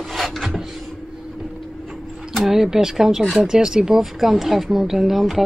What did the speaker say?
Nou, je hebt best kans op dat eerst die bovenkant eraf moet en dan pas.